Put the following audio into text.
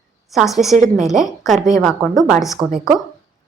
ಸಾಸಿವೆ ಸಿಡಿದ ಮೇಲೆ ಕರಿಬೇವು ಹಾಕ್ಕೊಂಡು ಬಾಡಿಸ್ಕೋಬೇಕು.